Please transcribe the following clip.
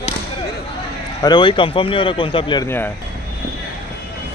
अरे वही कंफर्म नहीं हो रहा कौन सा प्लेयर नहीं आया।